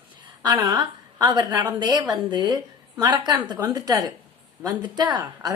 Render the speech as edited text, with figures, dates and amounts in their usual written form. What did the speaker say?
ஆனா அவர் நடந்தே வந்து மரக்காணத்துக்கு வந்துட்டாரு. வந்துட்டா.